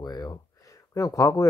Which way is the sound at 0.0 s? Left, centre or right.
Left.